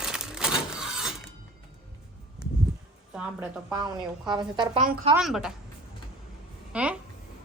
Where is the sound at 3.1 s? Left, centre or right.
Centre.